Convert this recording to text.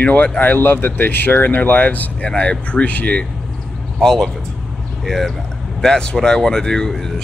You know what? I love that they share in their lives, and I appreciate all of it. And that's what I want to do, is